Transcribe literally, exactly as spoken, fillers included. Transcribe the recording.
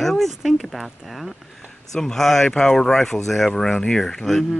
I always think about that. Some high-powered rifles they have around here. Like Mm-hmm.